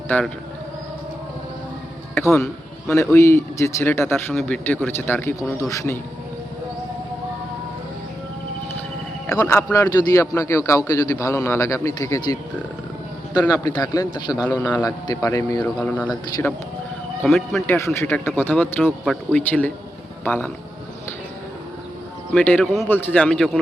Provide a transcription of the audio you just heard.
তার এখন মানে ওই যে ছেলেটা তার সঙ্গে বিট্রে করেছে তার কি কোনো দোষ নেই? এখন আপনার যদি আপনাকে কাউকে যদি ভালো না লাগে, আপনি থেকে ধরেন আপনি থাকলেন, তার সাথে ভালো না লাগতে পারে, মেয়েরও ভালো না লাগতে, সেটা কমিটমেন্টে আসুন, সেটা একটা কথাবার্তা হোক, বাট ওই ছেলে পালানো। মেয়েটা এরকমও বলছে যে আমি যখন